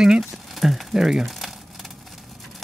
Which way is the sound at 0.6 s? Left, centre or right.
Centre.